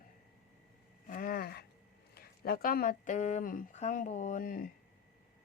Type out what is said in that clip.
แล้วก็มาเติมข้างบน